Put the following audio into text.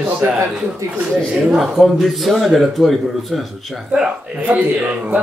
Proprio per tutti così. È una condizione della tua riproduzione sociale. Però infatti,